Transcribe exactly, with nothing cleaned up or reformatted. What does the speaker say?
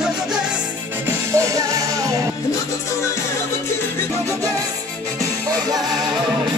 You're the best around. Nothing's gonna ever keep you. You're the best around.